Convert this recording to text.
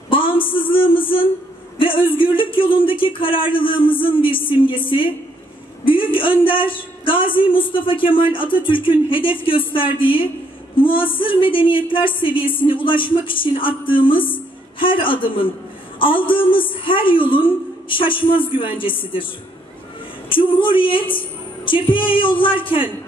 Bağımsızlığımızın ve özgürlük yolundaki kararlılığımızın bir simgesi, Büyük Önder Gazi Mustafa Kemal Atatürk'ün hedef gösterdiği muasır medeniyetler seviyesine ulaşmak için attığımız her adımın, aldığımız her yolun şaşmaz güvencesidir. Cumhuriyet cepheye yollarken